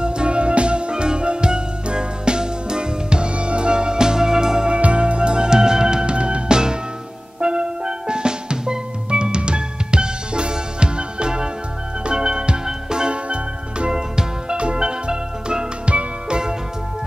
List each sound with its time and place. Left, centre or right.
0.0 s music: right